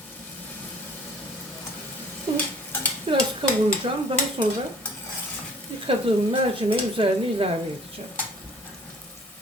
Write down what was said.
Bunu biraz kavuracağım. Daha sonra yıkadığım mercimeği üzerine ilave edeceğim.